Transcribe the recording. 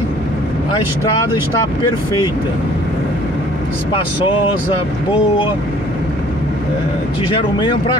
A estrada está perfeita, espaçosa, boa, de Jerumenha para